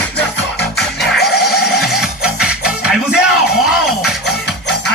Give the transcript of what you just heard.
잘 보세요. 와우.